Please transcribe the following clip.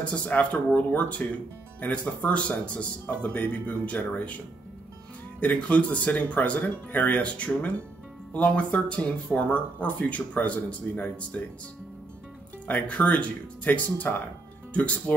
Census after World War II, and it's the first census of the baby boom generation. It includes the sitting president, Harry S. Truman, along with 13 former or future presidents of the United States. I encourage you to take some time to explore.